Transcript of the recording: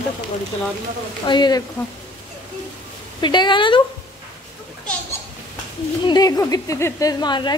और ये देखो, पिटेगा ना तू, देखो कितनी तेज तेज मार रहा है।